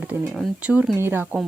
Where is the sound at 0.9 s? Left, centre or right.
Right.